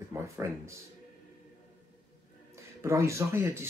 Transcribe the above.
with my friends. But Isaiah